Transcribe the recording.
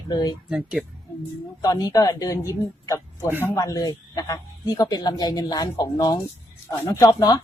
เลย ยังเก็บ ตอนนี้ก็เดินยิ้มกับสวนทั้งวันเลยนะคะ นี่ก็เป็นลำไยเงินล้านของน้อง น้องจ๊อบเนาะ